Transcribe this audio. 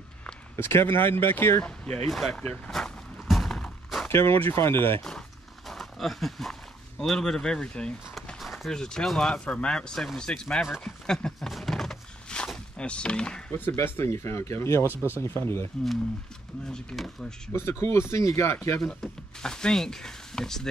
Is Kevin hiding back here? Yeah, he's back there. Kevin, what'd you find today? A little bit of everything. Here's a tail light for a 76 Maverick. Let's see. What's the best thing you found, Kevin? Yeah, what's the best thing you found today? That's a good question. What's the coolest thing you got, Kevin? I think it's